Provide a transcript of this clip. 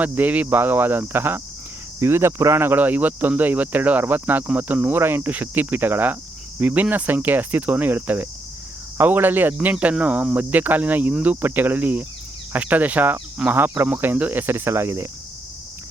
ದೇವಿ ಭಾಗವಾದಂತಹ ವಿವಿಧ ಪುರಾಣಗಳು 51, 52, 64 ಮತ್ತು 108 ಶಕ್ತಿಪೀಠಗಳ ವಿಭಿನ್ನ ಸಂಖ್ಯೆಯ ಅಸ್ತಿತ್ವವನ್ನು ಹೇಳುತ್ತವೆ. ಅವುಗಳಲ್ಲಿ 18ನ್ನು ಮಧ್ಯಕಾಲೀನ ಹಿಂದೂ ಪಠ್ಯಗಳಲ್ಲಿ ಅಷ್ಟಾದಶ ಮಹಾಪ್ರಮುಖ ಎಂದು ಹೆಸರಿಸಲಾಗಿದೆ.